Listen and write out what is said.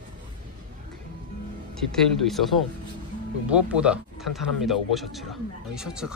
디테일도 있어서 무엇보다 탄탄합니다. 오버셔츠라. 이 셔츠.